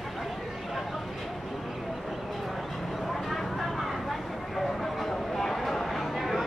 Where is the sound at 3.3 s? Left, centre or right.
Centre.